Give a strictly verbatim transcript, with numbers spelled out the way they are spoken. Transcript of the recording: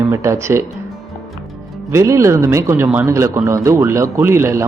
விட்டாச்சு. வெளியில இருந்துமே கொஞ்சம் மண்ணுகளை கொண்டு வந்து உள்ள குழியில எல்லாம்.